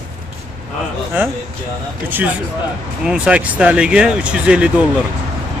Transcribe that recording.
Ha? 318 taligi 350 dollar.